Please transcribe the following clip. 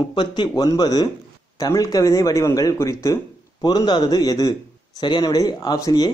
39. Tamil கவிதை வடிவங்கள் குறித்து பொருந்தாதது எது? சரியான விடை ஆப்ஷன் ஏ.